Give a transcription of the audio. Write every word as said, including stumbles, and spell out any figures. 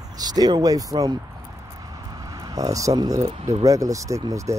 Steer away from uh, some of the, the regular stigmas that